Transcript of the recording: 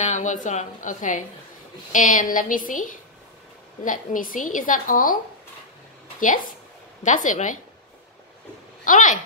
What's wrong? Okay. And let me see. Let me see. Is that all? Yes? That's it, right? All right.